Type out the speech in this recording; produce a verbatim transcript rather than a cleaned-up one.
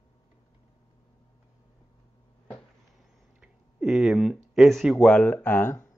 Eh, es igual a